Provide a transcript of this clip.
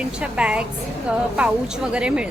Bags, pouch वगैरे मिळतात.